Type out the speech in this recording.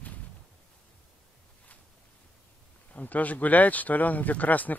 Он тоже гуляет, что ли? Он где красный